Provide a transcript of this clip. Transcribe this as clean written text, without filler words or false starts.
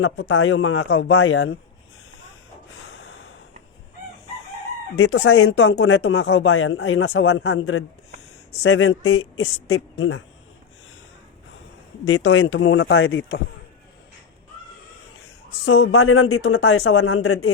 Na po tayo, mga kaubayan. Dito sa hintuan ko na ito, mga kaubayan, ay nasa 170 step na. Dito, hinto muna tayo dito. So, bali nandito na tayo sa 180.